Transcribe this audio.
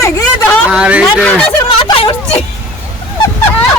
আর এই যে মাথায় উঠছি।